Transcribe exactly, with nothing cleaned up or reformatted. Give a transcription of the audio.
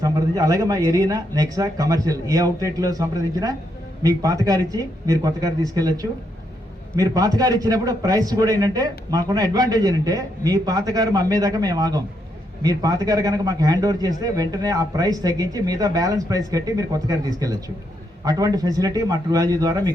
సంప్రదించి, అలాగే మా arena, Nexa, commercial ఏ అవుట్లెట్లో సంప్రదించినా మీకు పాత కారు ఇచ్చి మీరు కొత్త కారు తీసుకెళ్ళొచ్చు. మీరు పాత కారు ఇచ్చినప్పుడు ప్రైస్ కూడా ఏంటంటే, మాకున్న అడ్వాంటేజ్ ఏంటంటే, మీ పాత కారు మా అమ్మేదాకా మేము ఆగం. మీరు పాత కారు కనుక మాకు హ్యాండ్ ఓవర్ చేస్తే వెంటనే ఆ ప్రైస్ తగ్గించి మిగతా బ్యాలెన్స్ ప్రైస్ కట్టి మీరు కొత్త కారు తీసుకెళ్ళొచ్చు. అటువంటి ఫెసిలిటీ మా ట్రూ వాల్యూ ద్వారా మీకు.